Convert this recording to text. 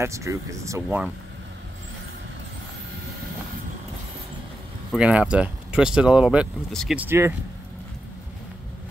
That's true, because it's so warm. We're gonna have to twist it a little bit with the skid steer.